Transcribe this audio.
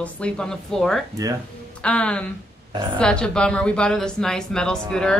Sleep on the floor. Yeah. Such a bummer. We bought her this nice metal scooter.